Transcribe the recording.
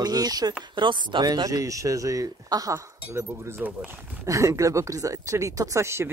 Mniejszy rozstaw, tak? Węziej i szerzej. Aha. Glebogryzować. Glebogryzować, czyli to coś się